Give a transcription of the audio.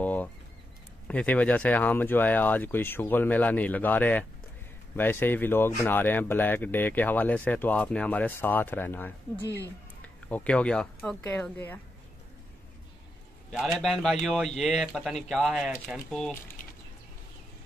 तो इसी वजह से हम जो है आज कोई शुगल मेला नहीं लगा रहे हैं, वैसे ही व्लॉग बना रहे हैं ब्लैक डे के हवाले से। तो आपने हमारे साथ रहना है। जी। ओके हो गया? ओके हो गया। प्यारे बहन भाइयों, ये पता नहीं क्या है, शैम्पू।